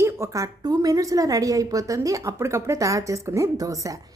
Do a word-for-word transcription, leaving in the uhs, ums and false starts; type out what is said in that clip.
ఒక టూ మినిట్స్లో రెడీ అయిపోతుంది. అప్పటికప్పుడే తయారు చేసుకునే దోశ.